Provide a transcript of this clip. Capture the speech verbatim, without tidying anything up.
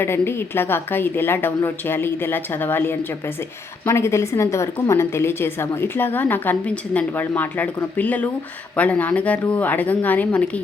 అండి ఇట్లాగా అక్క ఇది ఎలా డౌన్లోడ్ చేయాలి, ఇది ఎలా చదవాలి అని చెప్పేసి మనకి తెలిసినంత వరకు మనం తెలియచేసాము. ఇట్లాగా నాకు అనిపించిందండి వాళ్ళు మాట్లాడుకున్న పిల్లలు వాళ్ళ నాన్నగారు అడగంగానే మనకి.